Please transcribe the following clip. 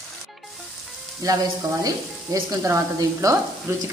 ఇలా వేసుకోవాలి. వేసుకున్న తర్వాత దీంట్లో రుచికి